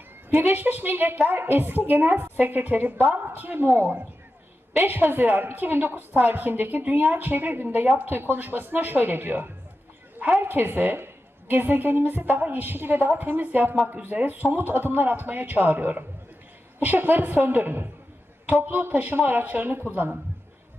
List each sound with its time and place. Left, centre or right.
0.3 s a woman's voice: right